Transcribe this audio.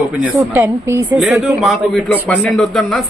Open చేస్తున్నా. 10 pieces. లేదు, మాకు వీటిలో 12 వద్దన్నా.